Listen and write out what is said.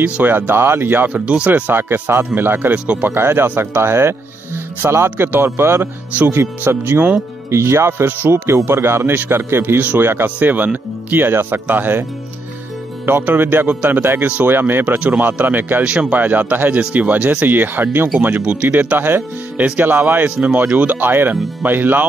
सोया दाल या फिर दूसरे साग के साथ मिलाकर इसको पकाया जा सकता है। सलाद के तौर पर सूखी सब्जियों या फिर सूप के ऊपर गार्निश करके भी सोया का सेवन किया जा सकता है। डॉक्टर विद्या गुप्ता ने बताया कि सोया में प्रचुर मात्रा में कैल्शियम पाया जाता है, जिसकी वजह से ये हड्डियों को मजबूती देता है। इसके अलावा इसमें मौजूद आयरन महिलाओं